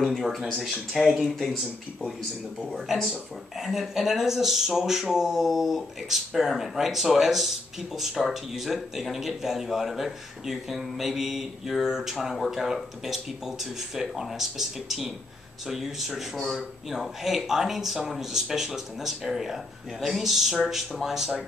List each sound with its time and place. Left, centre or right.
0.0 s speech: centre
3.1 s speech: centre